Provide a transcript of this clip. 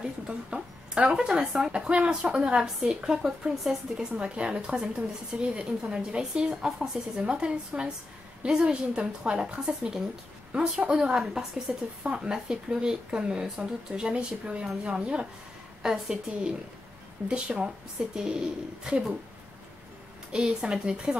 Tout le temps, tout le temps. Alors en fait il y en a 5. La première mention honorable, c'est Clockwork Princess de Cassandra Clare, le troisième tome de sa série The Infernal Devices. En français c'est The Mortal Instruments, Les Origines tome 3, La Princesse Mécanique. Mention honorable parce que cette fin m'a fait pleurer comme sans doute jamais j'ai pleuré en lisant un livre. C'était déchirant, c'était très beau et ça m'a donné très